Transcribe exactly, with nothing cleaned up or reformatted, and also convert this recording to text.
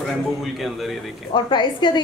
Rambo वूल के अंदर ये देखिए। और प्राइस क्या?